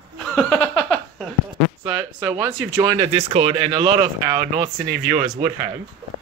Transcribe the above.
So once you've joined the Discord, and a lot of our North Sydney viewers would have,